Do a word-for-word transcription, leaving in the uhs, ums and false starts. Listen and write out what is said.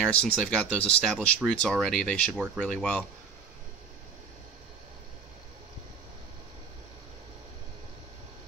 Since they've got those established roots already, they should work really well.